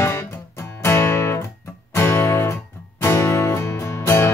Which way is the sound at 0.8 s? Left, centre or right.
Left.